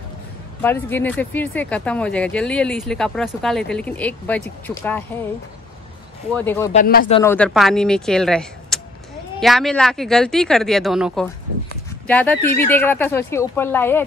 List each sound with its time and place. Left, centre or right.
0.6 s speech: centre
6.3 s a woman's voice: centre
6.7 s speech: left
7.2 s a woman's voice: centre